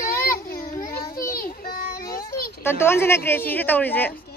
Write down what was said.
ꯇꯟꯇꯣꯟꯁꯤꯅ ꯒ꯭ꯔꯦꯁꯤꯁꯦ ꯇꯧꯔꯤꯁꯦ꯫